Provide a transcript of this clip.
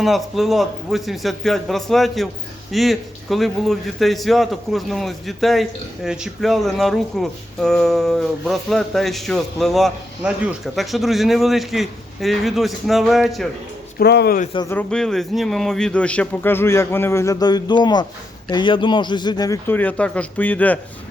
Вона сплела 85 браслетів, і коли було в дітей свято, кожному з дітей чіпляли на руку браслет, те, що сплела Надюшка. Так що, друзі, невеличкий відосик на вечір. Справилися, зробили, знімемо відео, ще покажу, як вони виглядають вдома. Я думав, що сьогодні Вікторія також поїде.